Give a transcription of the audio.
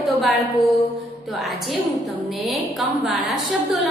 તો બાળકો, તો આજે હું તમને કમવાળા શબ્દો